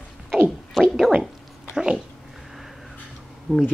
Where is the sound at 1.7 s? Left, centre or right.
Centre.